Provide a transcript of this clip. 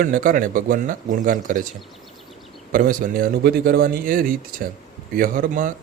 કારણે ભગવાનના ગુણગાન કરે છે. પરમેશ્વરની અનુભૂતિ કરવાની એ રીત છે. વ્યવહારમાં.